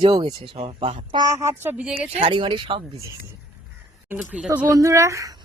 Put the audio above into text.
ভিজেও গেছে সব, পা হাত। পা হাত সব ভিজে গেছে। শাড়ি মাড়ি সব ভিজে গেছে। কিন্তু তো বন্ধুরা।